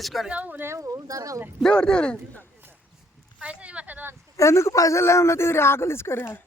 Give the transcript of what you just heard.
తీసుకొని దేవుడు దేవుడు ఎందుకు పైసలు ఏమన్నా దిగురి ఆకులు తీసుకొని.